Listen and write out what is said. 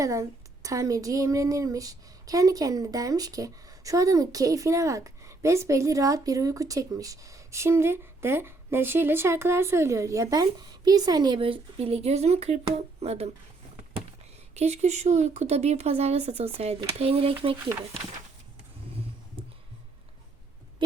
Tamirciye imrenirmiş. Kendi kendine dermiş ki, şu adamın keyfine bak. Besbelli rahat bir uyku çekmiş. Şimdi de neşeyle şarkılar söylüyor. Ya ben bir saniye bile gözümü kırpamadım. Keşke şu uyku da bir pazarda satılsaydı. Peynir ekmek gibi.